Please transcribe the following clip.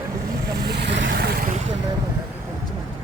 ഈ കംപ്ലീറ്റ് ഇവിടെ സ്റ്റേറ്റ് ഉണ്ടായിരുന്നു, പൊളിച്ചു മാറ്റി.